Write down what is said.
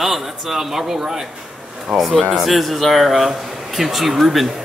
Oh, that's marble rye. Oh, man. So what this is is our kimchi Reuben.